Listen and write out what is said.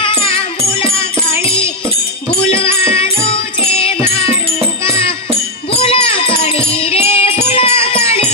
ભૂલકણી ભૂલવાનું છે મારું કામ, ભૂલકણી રે ભૂલકણી.